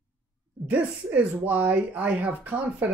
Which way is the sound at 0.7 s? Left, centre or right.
Right.